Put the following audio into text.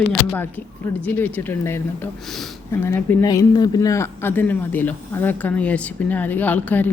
ഞാൻ ബാക്കി ഫ്രിഡ്ജിൽ വെച്ചിട്ടുണ്ടായിരുന്നു കേട്ടോ. അങ്ങനെ പിന്നെ ഇന്ന് പിന്നെ അതന്നെ മതിയല്ലോ, അതാക്കാമെന്ന് വിചാരിച്ച്. പിന്നെ അധികം ആൾക്കാർ.